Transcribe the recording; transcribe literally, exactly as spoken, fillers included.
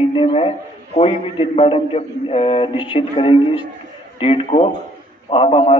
महीने में कोई भी दिन मैडम जब निश्चित करेंगी इस डेट को, आप हमारे।